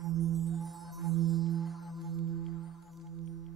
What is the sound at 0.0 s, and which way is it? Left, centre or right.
Music, centre.